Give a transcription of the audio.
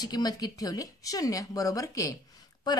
किंमत किती ठेवली? 0 बरोबर के. परत.